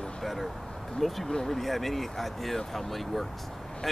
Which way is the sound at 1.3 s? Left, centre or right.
Centre.